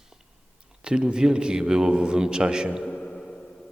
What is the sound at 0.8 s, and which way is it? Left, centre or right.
A man's voice, centre.